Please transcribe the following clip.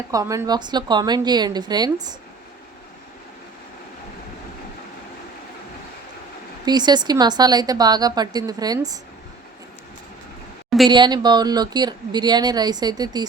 Comment బాక్స్లో comment చేయండి friends. పీసెస్కి masala అయితే బాగా పట్టింది ఫ్రెండ్స్. బిర్యానీ బౌల్లోకి బిర్యానీ రైస్ అయితే.